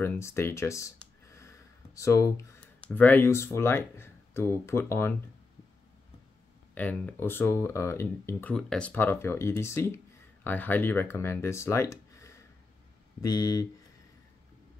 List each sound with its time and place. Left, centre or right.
0.0 s speech: centre
6.7 s speech: centre